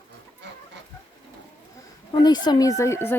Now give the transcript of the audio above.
Вони й самі.